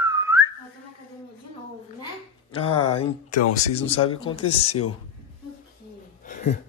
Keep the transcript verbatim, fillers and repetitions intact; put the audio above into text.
Faltou na academia de novo, né? Ah, então, vocês não sabem o que aconteceu. O quê?